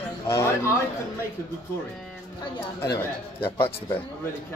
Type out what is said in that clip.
I can make a good curry. Anyway, yeah, back to the beer. I really can.